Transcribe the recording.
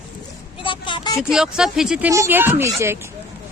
Bir dakika. Ben Çünkü yoksa peçetemiz yetmeyecek.